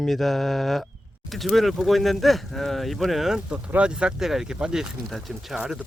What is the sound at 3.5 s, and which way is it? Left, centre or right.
Speech, centre.